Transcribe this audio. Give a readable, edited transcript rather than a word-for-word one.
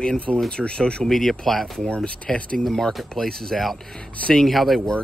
Influencer social media platforms, testing the marketplaces out, seeing how they work.